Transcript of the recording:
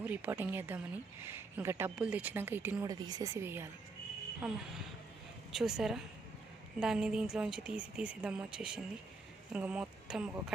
Reporting చేద్దామని. ఇంకా టబ్బులు తెచ్చినాక ఇటుని కూడా తీసేసి వేయాలి. అమ్మ చూసారా, దాన్ని దీంట్లోంచి తీసి తీసి దమ్ము వచ్చేసింది. ఇంకా మొత్తం ఒక.